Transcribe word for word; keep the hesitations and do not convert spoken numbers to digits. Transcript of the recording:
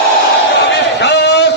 বিশ্বাস।